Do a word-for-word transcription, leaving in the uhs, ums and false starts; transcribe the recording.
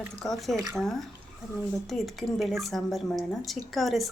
Coffee ಆಯಿತಾ? ಬನ್ನಿ, ಇವತ್ತು ಇದಕ್ಕಿನ ಬೇಳೆ ಸಾಂಬಾರು ಮಾಡೋಣ. ಚಿಕ್ಕವರೇ.